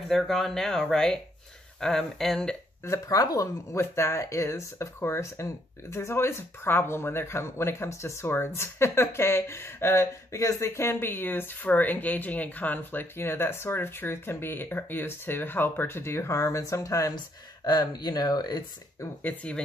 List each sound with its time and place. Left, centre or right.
0.1 s speech: centre
2.8 s speech: left
3.7 s speech: left
17.6 s speech: left
19.2 s speech: centre